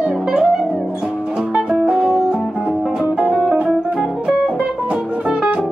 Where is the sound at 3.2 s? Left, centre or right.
Centre.